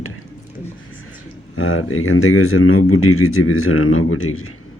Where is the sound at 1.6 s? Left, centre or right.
Left.